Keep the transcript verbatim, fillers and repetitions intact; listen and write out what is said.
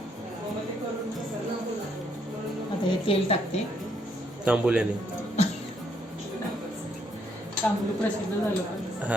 आता हे तेल टाकते. तांबुल्याने. तांबूल प्रसिद्ध झालं पण. हा.